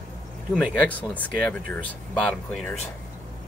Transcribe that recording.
They do make excellent scavengers, bottom cleaners.